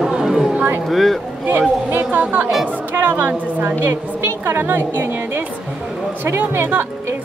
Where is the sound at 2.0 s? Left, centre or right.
Right.